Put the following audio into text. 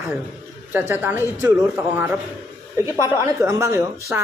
Cecetane ijo, Lur, teko ngarep. Iki patokane gampang ya.